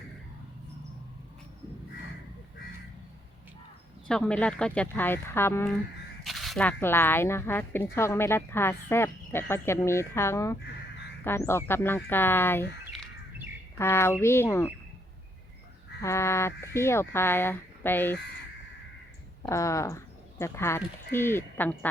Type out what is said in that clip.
ช่องแม่รัฐก็จะถ่ายทำ หลากหลายนะคะ เป็นช่องแม่รัฐพาแซบแต่ก็จะมีทั้ง การออกกำลังกาย พาวิ่ง พาเที่ยวพาไป สถานที่ต่างๆ